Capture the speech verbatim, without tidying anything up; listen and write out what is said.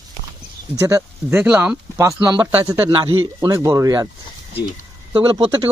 যেটা দেখলাম পাঁচ নাম্বার, তার সাথে নাভি অনেক বড় রিয়াদ। জি। তো ওগুলো প্রত্যেকটা।